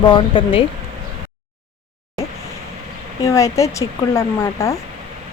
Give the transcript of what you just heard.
బాగుంటుంది. ఇవైతే చిక్కుళ్ళు అన్నమాట.